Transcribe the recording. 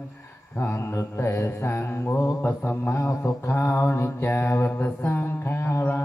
Hontu tesaṃ vūpasamo sukho. Aniccā vata saṅkhārā,